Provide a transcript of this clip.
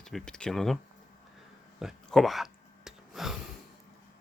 Тобі підкину, да? Дай. Хоба!